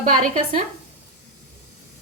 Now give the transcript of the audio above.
बारीक असं.